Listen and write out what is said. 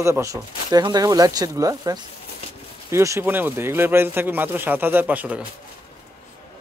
500। তো এখন দেখাবো লাইট শেডগুলো ফ্রেন্ডস, পিওর শিফনের মধ্যে। এগুলোর প্রাইস থাকবে মাত্র 7500 টাকা।